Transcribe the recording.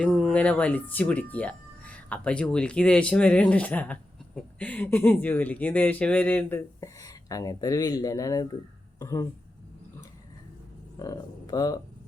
ഇങ്ങനെ വലിച്ചു പിടിക്കുക. അപ്പം ജൂലിക്ക് ദേഷ്യം വരുന്നുണ്ട് കേട്ടാ, ജൂലിക്ക് ദേഷ്യം വരുന്നുണ്ട്. അങ്ങനത്തെ ഒരു വില്ലനാണിത്. അപ്പോൾ.